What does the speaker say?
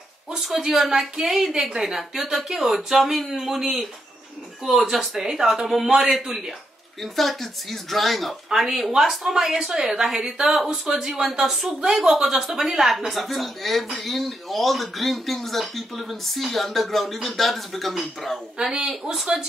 उसको जीवनमा केही देख्दैन। त्यो त के हो, जमिन मुनिको जस्तै है त, अथवा मरे तुल्य। In fact, he's drying up. अनि वास्तवमा यसो हेर्दाखेरि त उसको जीवन त सुक्दै गएको जस्तो पनि लाग्न सक्छ। Even in all the green things that people even see underground, even that is becoming brown. अनि उसको।